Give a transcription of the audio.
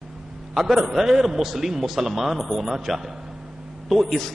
अगर गैर मुस्लिम मुसलमान होना चाहे तो इस।